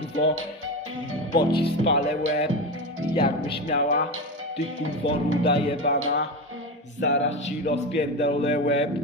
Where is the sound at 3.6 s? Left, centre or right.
Left.